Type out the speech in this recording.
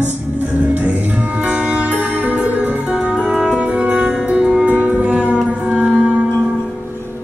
Seen better days.